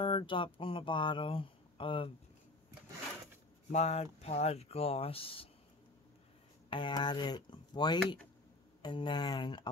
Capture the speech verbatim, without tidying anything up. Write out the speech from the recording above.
Thirds up on the bottle of Mod Podge gloss. I added white and then a